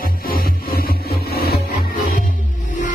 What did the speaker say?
(no speech)